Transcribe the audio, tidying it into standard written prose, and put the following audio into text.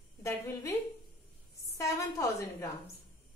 That will be 7000 grams.